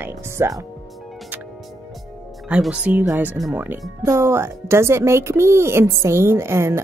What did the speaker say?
So I will see you guys in the morning. So does it make me insane and